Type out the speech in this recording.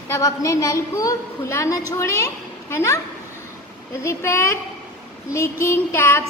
तब अपने नल को खुला न छोड़ें, है ना। Repair leaking taps.